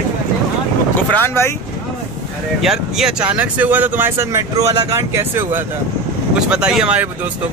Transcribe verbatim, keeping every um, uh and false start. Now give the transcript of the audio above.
गुफरान भाई, यार ये अचानक से हुआ था तुम्हारे साथ मेट्रो वाला कांड, कैसे हुआ था, कुछ बताइए हमारे दोस्तों।